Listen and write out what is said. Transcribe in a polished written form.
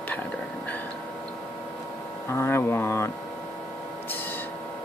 Pattern. I want.